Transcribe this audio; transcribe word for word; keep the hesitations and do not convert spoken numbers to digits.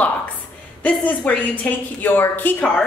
Locks. This is where you take your key card.